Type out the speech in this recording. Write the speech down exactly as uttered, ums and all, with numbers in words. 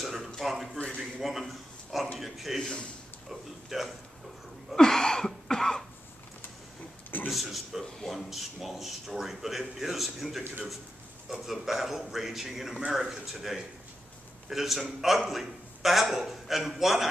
Upon the grieving woman on the occasion of the death of her mother. This is but one small story, but it is indicative of the battle raging in America today. It is an ugly battle, and one